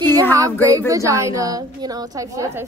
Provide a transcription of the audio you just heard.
Have great vagina. You know, type shit, type.